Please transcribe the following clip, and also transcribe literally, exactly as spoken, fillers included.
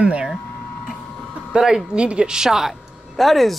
In there that I need to get shot. That is.